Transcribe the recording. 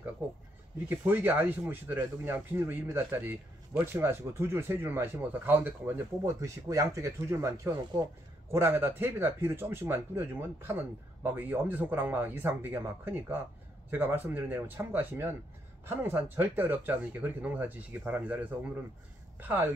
그러니까 꼭 이렇게 보이게 안 심으시더라도 그냥 비닐로 1m짜리 멀칭하시고 두 줄, 세 줄만 심어서 가운데 거 먼저 뽑아 드시고 양쪽에 두 줄만 키워놓고 고랑에다 탭이나 비료 조금씩만 뿌려주면 파는 막 이 엄지손가락만 이상 되게 막 크니까 제가 말씀드린 내용 참고하시면 파농산 절대 어렵지 않으니까 그렇게 농사 지시기 바랍니다. 그래서 오늘은 파.